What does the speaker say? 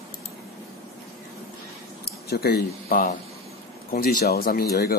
就可以把空气桥上面有一个。